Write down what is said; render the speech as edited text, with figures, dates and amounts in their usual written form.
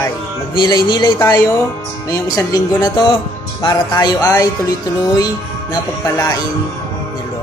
Magnilay-nilay tayo ngayong isang linggo na to para tayo ay tuloy-tuloy na pagpalain ni Lord.